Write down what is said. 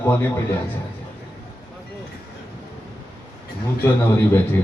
કોને પડ્યા છે? હું ચો નવરી બેઠી.